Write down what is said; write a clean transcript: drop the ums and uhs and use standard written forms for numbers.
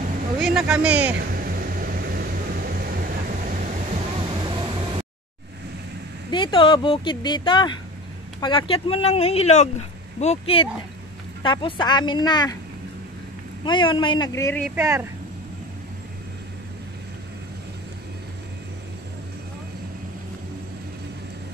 Uwi na kami. Dito, bukid dito. Pag akyat mo ng ilog, bukid. Tapos sa amin na. Ngayon may nagre-repair.